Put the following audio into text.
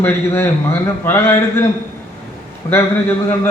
മേടിക്കുന്നതിനും അങ്ങനെ പല കാര്യത്തിനും അദ്ദേഹത്തിനെ ചെന്ന് കണ്ട്.